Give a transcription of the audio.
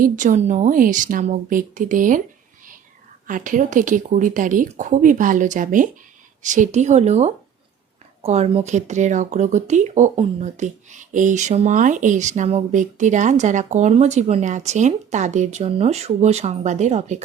এর জন্য এস নামক ব্যক্তিদের 18 থেকে 20 তারিখ খুবই ভালো যাবে। সেটি হলো কর্মক্ষেত্রের অগ্রগতি ও উন্নতি। এই সময় এস নামক ব্যক্তিরা যারা কর্মজীবনে আছেন তাদের জন্য শুভ সংবাদের অপেক্ষা।